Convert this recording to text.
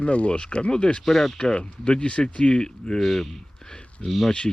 Ложка. Ну, десь порядка до 10, значить,